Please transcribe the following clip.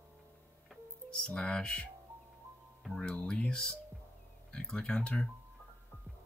Slash release and click enter.